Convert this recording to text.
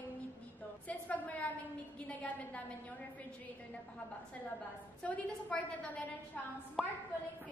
Meat dito. Since pag maraming meat, ginagamit namin yung refrigerator na pahaba sa labas. So, dito sa part na to, meron siyang smart cooling.